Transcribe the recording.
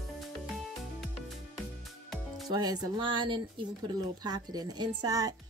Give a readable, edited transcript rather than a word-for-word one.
So it has a lining, even put a little pocket in the inside.